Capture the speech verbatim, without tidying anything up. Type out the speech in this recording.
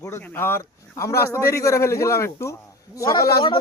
আর আমরা আসতে দেরি করে ফেলেছিলাম একটু, সকালে আসবো।